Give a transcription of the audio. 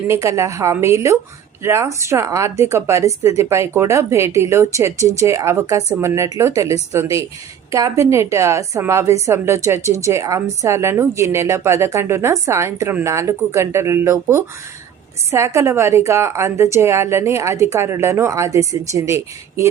ఎన్నికల హామీలు, రాష్ట్ర ఆర్థిక పరిస్థితిపై కూడా భేటీలో చర్చించే అవకాశమున్నట్లు తెలుస్తుంది. కేబినెట్ సమావేశంలో చర్చించే అంశాలను ఈ నెల 11న సాయంత్రం 4 గంటల లోపు శాఖల వారీగా అందజేయాలని అధికారులను ఆదేశించింది. ఈ